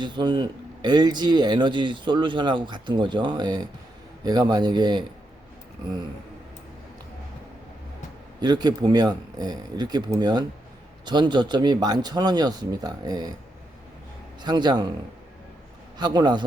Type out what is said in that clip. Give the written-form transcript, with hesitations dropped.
LG 에너지 솔루션하고 같은 거죠. 예. 얘가 만약에 이렇게 보면 전 저점이 11,000원이었습니다. 예. 상장하고 나서.